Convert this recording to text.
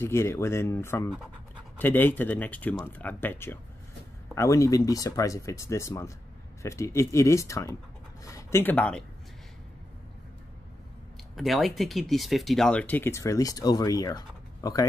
To get it within from today to the next 2 months, I bet you. I wouldn't even be surprised if it's this month. 50. It is time. Think about it. They like to keep these $50 tickets for at least over a year. Okay?